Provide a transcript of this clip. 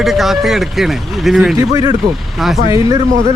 കാത്ത് കിടക്കുകയാണ് ഇതിനു വേണ്ടി. പോയിട്ട് എടുക്കും. അപ്പൊ അതിലൊരു മുതൽ.